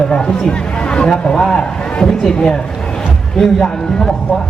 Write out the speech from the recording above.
จังหวัดพิจิตรนะครับแต่ว่าคนพิจิตรเนี่ย มีอยู่อย่างหนึงที่เขาบอกว่า